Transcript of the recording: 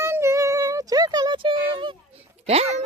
Chocolate.